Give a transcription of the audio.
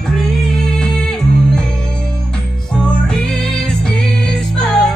Dreaming, or is this?